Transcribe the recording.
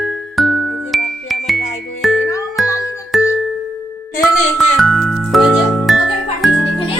এই যে বাপরে আমার ভাই বোন। হ্যাঁ, হ্যাঁ, এই যে। তোকে আমি পাঠিয়েছি, দেখে নে।